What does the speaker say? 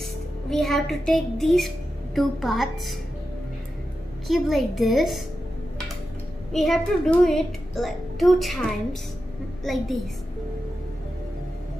We have to take these two parts, keep like this. We have to do it like two times like this.